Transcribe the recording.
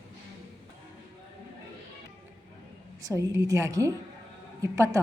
So ಈ ರೀತಿಯಾಗಿ 20.